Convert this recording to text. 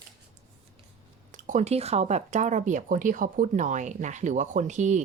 คนที่เขาแบบเจ้าระเบียบคนที่เขาพูดน้อยนะ หรือว่าคนที่